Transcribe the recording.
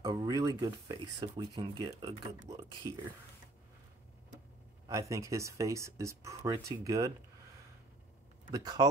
A really good face if we can get a good look here. I think his face is pretty good. The